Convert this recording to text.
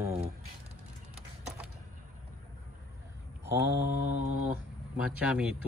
Oh, macam itu.